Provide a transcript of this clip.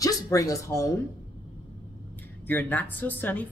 Just bring us home. Your not so sunny.